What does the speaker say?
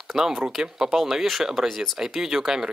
К нам в руки попал новейший образец IP-видеокамеры.